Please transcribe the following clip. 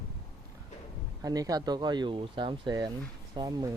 คันนี้ค่าตัวก็อยู่330,000